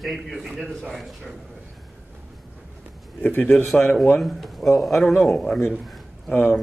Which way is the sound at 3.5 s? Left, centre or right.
Centre.